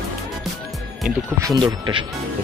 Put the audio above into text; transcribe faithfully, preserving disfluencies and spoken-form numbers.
কিন্তু খুব সুন্দর একটা।